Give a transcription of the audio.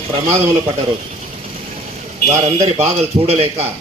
ప్రమాదంలో పడ్డ రోజు. వారందరి బాధలు చూడలేక.